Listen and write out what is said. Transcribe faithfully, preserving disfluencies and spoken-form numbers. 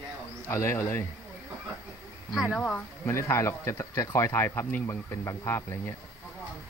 เอาเลยเอาเลย ถ่ายแล้วเหรอ ไม่ได้ถ่ายหรอกจะจะคอยถ่ายภาพนิ่งบางเป็นบางภาพอะไรเงี้ย